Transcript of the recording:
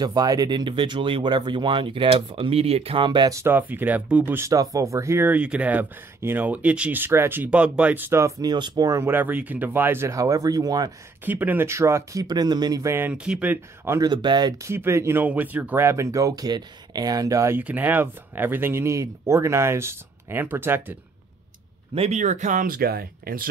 Divided individually, whatever you want. You could have immediate combat stuff. You could have boo-boo stuff over here. You could have, you know, itchy, scratchy bug bite stuff, Neosporin, whatever. You can devise it however you want. Keep it in the truck, keep it in the minivan, keep it under the bed, keep it, you know, with your grab and go kit, and you can have everything you need organized and protected. Maybe you're a comms guy, and so